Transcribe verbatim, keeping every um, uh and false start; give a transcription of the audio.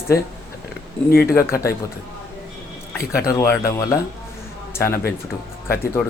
నీట్గా కట్ అయిపోతుంది. ఈ కట్టర్ వాడడం వల్ల చాలా బెనిఫిట్. కత్తితో.